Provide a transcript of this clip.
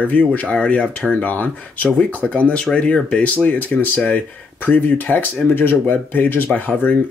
View, which I already have turned on. So if we click on this right here, basically it's going to say preview text, images, or web pages by hovering